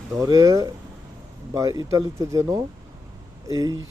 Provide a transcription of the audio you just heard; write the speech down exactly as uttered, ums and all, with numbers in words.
ধরে বা ইটালিতে যেন এই।